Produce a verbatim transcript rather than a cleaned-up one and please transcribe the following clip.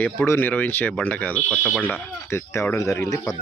ఎప్పుడూ నిర్వహించే బండ కాదు, కొత్త బండ తె- తేవడం జరిగింది.